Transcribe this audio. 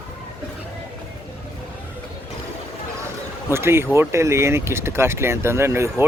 Mostly ಈ hotel ಏನಕ್ಕೆ ಇಷ್ಟು ಕಾಸ್ಟ್ಲಿ ಅಂತಂದರೆ, ನೀವು.